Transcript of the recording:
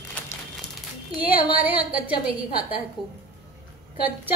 ये हमारे यहाँ कच्चा मैगी खाता है खूब, कच्चा।